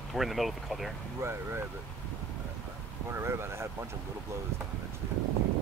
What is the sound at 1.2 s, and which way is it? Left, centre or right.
Speech, right.